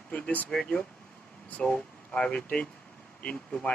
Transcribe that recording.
To this video. So I will take into my